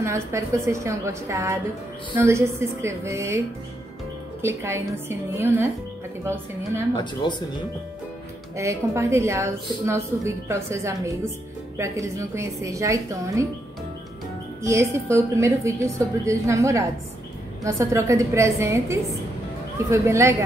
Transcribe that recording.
Canal, espero que vocês tenham gostado. Não deixe de se inscrever, clicar aí no sininho, né? Ativar o sininho, né, amor? Ativar o sininho. Compartilhar o nosso vídeo para os seus amigos, para que eles vão conhecer Jaitone. E esse foi o primeiro vídeo sobre o Dia dos Namorados. Nossa troca de presentes, que foi bem legal.